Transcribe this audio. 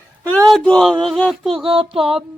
10,000 টকা পাম।